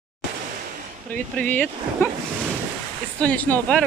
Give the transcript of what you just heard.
Привіт-привіт! Із сонячного берега.